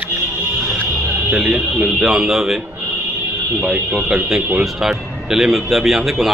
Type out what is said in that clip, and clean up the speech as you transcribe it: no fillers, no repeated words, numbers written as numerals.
चलिए मिलते हैं on the way, bike को करते हैं कोल्ड स्टार्ट। चलिए मिलते हैं अभी यहाँ से।